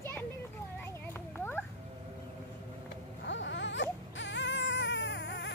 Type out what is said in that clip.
Ambil bolanya dulu.